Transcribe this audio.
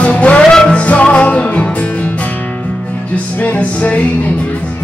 The world is all new. He just spent his savings.